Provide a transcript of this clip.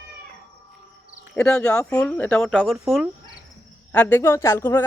এটা জবা ফুল, এটা আমার টগর ফুল। আর দেখবে আমার চাল কুমড়ো।